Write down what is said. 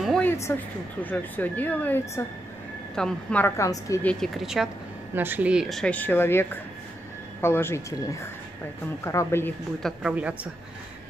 Моется, тут уже все делается. Там марокканские дети кричат, нашли 6 человек положительных. Поэтому корабль их будет отправляться.